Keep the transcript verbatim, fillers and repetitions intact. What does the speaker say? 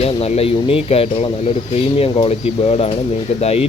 നല്ല യുണീക്കായിട്ടുള്ള നല്ലൊരു premium quality ബേർഡാണ്. നിങ്ങൾക്ക് ധൈര്യം.